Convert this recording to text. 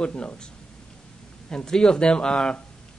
Footnotes. And three of them are